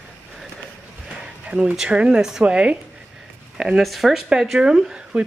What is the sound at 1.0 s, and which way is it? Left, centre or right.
Speech, centre.